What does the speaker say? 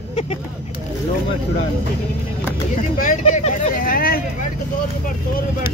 लो मत छुड़ाना। ये जी बैठ के खड़े हैं, बैठ के 100 रुपये, 100 रुपये।